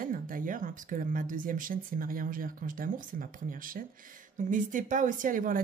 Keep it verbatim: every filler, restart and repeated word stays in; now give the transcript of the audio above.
D'ailleurs, hein, parce que ma deuxième chaîne, c'est Maria Angers Archange d'Amour, c'est ma première chaîne. Donc n'hésitez pas aussi à aller voir la